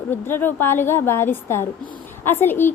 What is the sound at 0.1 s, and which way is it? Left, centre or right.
A woman's voice, left.